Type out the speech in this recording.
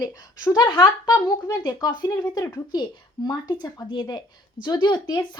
সুধার হাত পা মুখ বেঁধে কফিনের ভেতরে ঢুকিয়ে মাটি চাপা দিয়ে দেয়। যদিও তেজ।